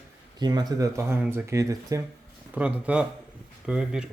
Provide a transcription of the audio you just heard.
Qiyməti də daha öncə qeyd etdim. Burada da böyük bir